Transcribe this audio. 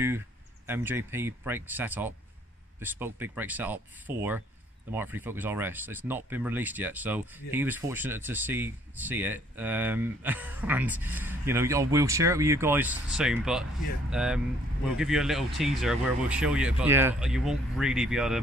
MJP brake setup, bespoke big brake setup for the Mark III Focus RS. It's not been released yet, so he was fortunate to see it, and you know, we'll share it with you guys soon. But we'll give you a little teaser where we'll show you it, but you won't really be able to